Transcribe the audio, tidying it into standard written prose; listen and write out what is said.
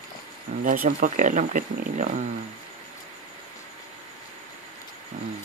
Wala siyang pakialam kahit may ilaw.